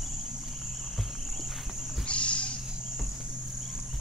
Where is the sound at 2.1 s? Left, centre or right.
Left.